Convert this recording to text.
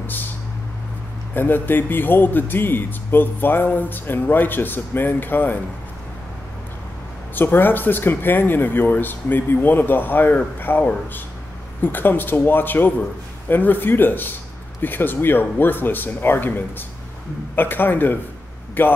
And that they behold the deeds, both violent and righteous, of mankind. So perhaps this companion of yours may be one of the higher powers who comes to watch over and refute us, because we are worthless in argument, a kind of God.